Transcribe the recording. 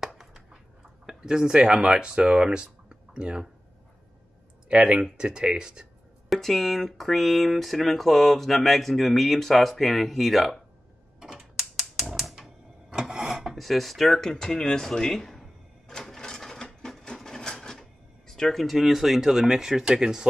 It doesn't say how much, so I'm just, adding to taste. Protein, cream, cinnamon cloves, nutmegs into a medium saucepan and heat up. It says stir continuously. Stir continuously until the mixture thickens.